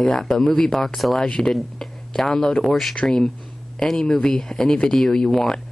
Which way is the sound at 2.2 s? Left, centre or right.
Centre.